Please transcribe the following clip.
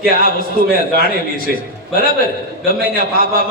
કે આ વસ્તુ મેં જાણેલી છે, બરાબર? ગમે ત્યાં પાપા.